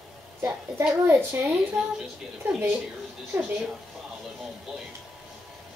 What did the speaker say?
Is that really a change, though? Could be. Could be.